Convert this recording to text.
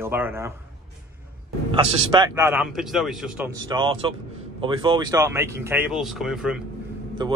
Wheelbarrow now. I suspect that ampage though is just on startup. But before we start making cables coming from the